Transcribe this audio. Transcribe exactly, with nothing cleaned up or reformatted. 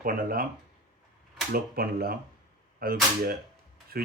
பண்ணலாம், லொக் பண்ணலாம். அதுக்குரிய.